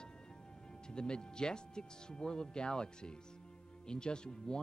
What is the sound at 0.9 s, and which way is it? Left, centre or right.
Speech, left.